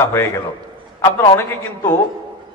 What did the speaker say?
হয়ে গেল। আপনারা অনেকে কিন্তু